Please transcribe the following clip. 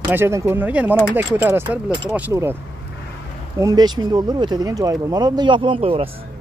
Mana shu yerdan ko'rinar ekan. Mana bunday ko'tarasizlar, bilasizlar, ochilaveradi. 15 ming dollar o'tadigan joyi bor. Mana bunday yopib ham qo'yaverasiz.